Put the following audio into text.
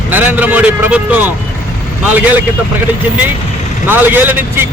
నరేంద్ర మోడీ ప్రభుత్వం 4 ఏళ్ల క్రితం ప్రకటించింది. 4 ఏళ్ల నుంచి.